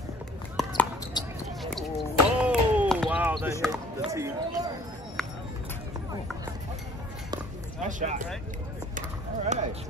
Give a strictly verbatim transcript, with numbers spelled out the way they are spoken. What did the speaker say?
Oh, wow, that hit the tee. Nice shot. Right? All right.